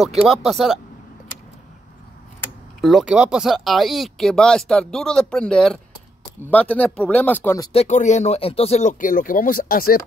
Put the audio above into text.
Lo que va a pasar ahí, que va a estar duro de prender, va a tener problemas cuando esté corriendo. Entonces lo que vamos a hacer.